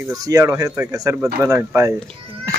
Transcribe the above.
શિયાળો હે તો કે શરબત બનાવીને પાય.